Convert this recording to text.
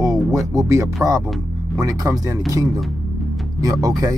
Or what will be a problem when it comes down to kingdom. You know, okay?